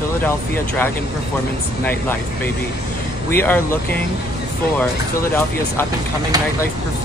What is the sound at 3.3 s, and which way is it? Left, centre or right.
Speech, centre.